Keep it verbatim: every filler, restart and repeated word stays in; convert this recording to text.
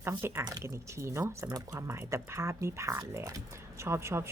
ต้องไปอ่านกันอีกทีเนาะสำหรับความหมายแต่ภาพนี่ผ่านเลยอะชอบชอบ